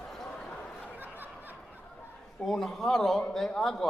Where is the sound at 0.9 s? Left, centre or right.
Right.